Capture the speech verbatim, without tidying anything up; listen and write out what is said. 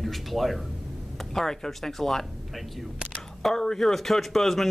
Player. All right, Coach, thanks a lot. Thank you. All right, we're here with Coach Bozeman.